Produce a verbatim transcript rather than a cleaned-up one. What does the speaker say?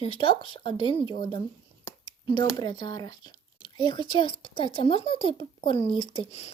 Сток з один йодом. Добре, зараз. А я хотіла спитати, а можна той попкорн їсти?